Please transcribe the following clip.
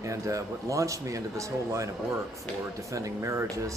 And what launched me into this whole line of work for defending marriages.